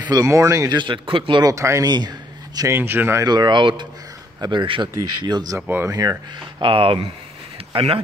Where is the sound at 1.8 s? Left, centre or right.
Right.